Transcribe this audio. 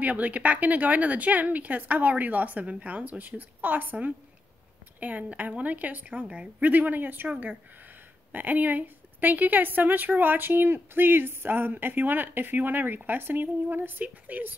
Be able to get back into going to the gym because I've already lost 7 pounds, which is awesome. And I want to get stronger. I really want to get stronger. But anyway, thank you guys so much for watching. Please, if you want to request anything you want to see, please.